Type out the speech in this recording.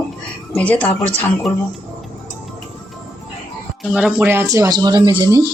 মেজে তারপর স্নান করবো। বাসন কটা পড়ে আছে, বাসন কটা মেজে নিই।